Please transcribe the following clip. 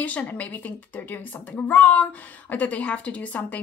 And maybe think that they're doing something wrong or that they have to do something.